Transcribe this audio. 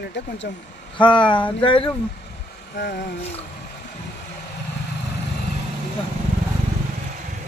అంటే కొంచెం ధైర్యం.